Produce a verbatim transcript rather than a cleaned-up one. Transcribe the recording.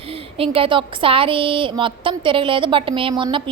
ఇంకైతే ఒకసారి మొత్తం తిరగలేదు, బట్ మేమున్న.